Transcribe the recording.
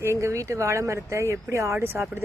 எங்கள் வீட்டு வாழை மரத்தை எப்படி ஆடு சாப்பிடுது.